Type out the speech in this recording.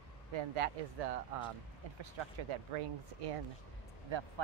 Then that is the infrastructure that brings in the